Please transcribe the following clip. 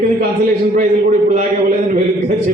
Consolation ప్రైజులు కూడా ఇప్పుడు దాకా ఇవ్వలేదని వెలుగు గారు.